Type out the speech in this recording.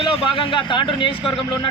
భాగంగా తాండూరు నియోజకవర్గంలో ఉన్న